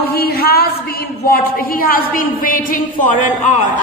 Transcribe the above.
He has been waiting for an hour.